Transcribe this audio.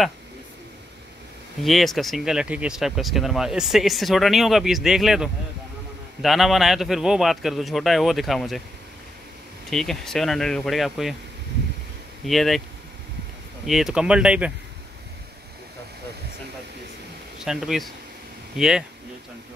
ये इसका सिंगल है, ठीक है। इस टाइप का इसके अंदर माल, इससे छोटा नहीं होगा पीस, देख ले तो दाना वाना है तो फिर वो बात कर दो, छोटा है वो दिखा मुझे, ठीक है। 700 का पड़ेगा आपको ये। ये देख, ये तो कंबल टाइप है, सेंटर पीस। ये।